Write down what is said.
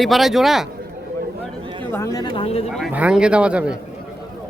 এই পাড়ায় জোড়া ভাঙ্গে দেওয়া যাবে।